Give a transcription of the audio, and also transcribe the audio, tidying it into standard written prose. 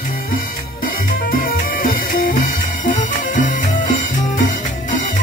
(no speech)